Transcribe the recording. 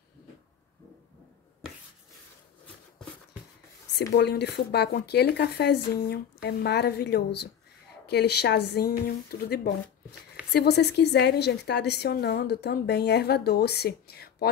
Esse bolinho de fubá com aquele cafezinho é maravilhoso. Aquele chazinho, tudo de bom. Se vocês quiserem, gente, tá adicionando também erva doce.